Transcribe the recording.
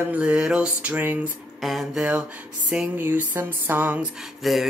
Little strings and they'll sing you some songs. There.